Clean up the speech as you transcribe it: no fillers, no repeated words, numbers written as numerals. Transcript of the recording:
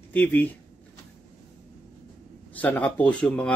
TV sa nakapost yung mga